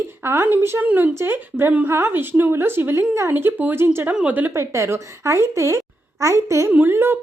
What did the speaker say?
ఆ నిమిషం నుంచే బ్రహ్మ విష్ణువులు శివలింగానికి పూజించడం మొదలుపెట్టారు. అయితే ముల్లో.